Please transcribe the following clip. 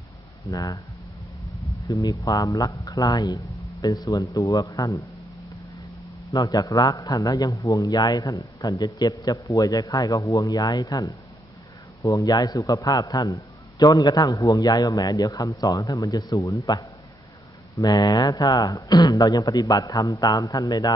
นะ คือมีความรักใคร่เป็นส่วนตัวท่าน นอกจากรักท่านแล้วยังห่วงใยท่าน ท่านจะเจ็บจะป่วยจะไข้ก็ห่วงใยท่าน ห่วงใยสุขภาพท่าน จนกระทั่งห่วงใยว่าแหมเดี๋ยวคำสอนท่านมันจะสูญไป แหมถ้า เรายังปฏิบัติธรรมตามท่านไม่ได้